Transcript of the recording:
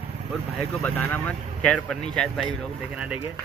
और भाई को बताना मत, खैर पर नहीं शायद भाई लोग देखना देंगे।